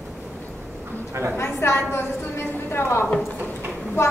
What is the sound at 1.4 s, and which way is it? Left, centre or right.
Speech, left.